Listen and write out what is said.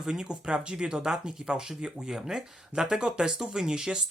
Wyników prawdziwie dodatnich i fałszywie ujemnych dla tego testu wyniesie 100.